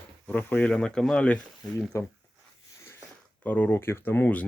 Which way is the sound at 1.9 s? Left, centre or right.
Left.